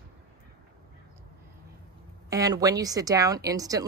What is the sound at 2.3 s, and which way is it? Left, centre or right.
A woman's voice, centre.